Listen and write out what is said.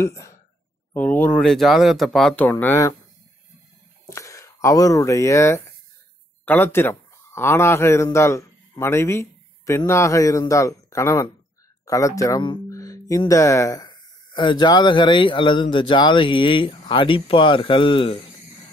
ஒருவருடைய ஜாதகத்தை பார்த்தோன்னே அவருடைய களத்திரம், ஆணாக இருந்தால் மனைவி, பெண்ணாக இருந்தால் கணவன், களத்திரம் இந்த ஜாதகரை அல்லது இந்த ஜாதகியை அடிப்பார்கள்.